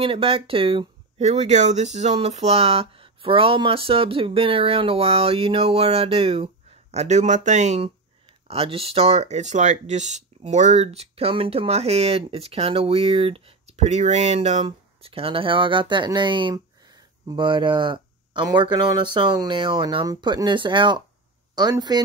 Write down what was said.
It back to, here we go. This is on the fly. For all my subs who've been around a while, you know what I do. I do my thing. I just start, it's like just words coming to my head. It's kind of weird. It's pretty random. It's kind of how I got that name. But I'm working on a song now, and I'm putting this out unfinished.